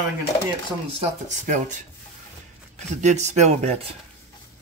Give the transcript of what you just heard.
I'm going to clean up some of the stuff that spilled, because it did spill a bit.